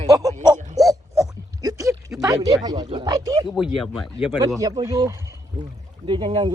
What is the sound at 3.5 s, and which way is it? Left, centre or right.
Speech, centre.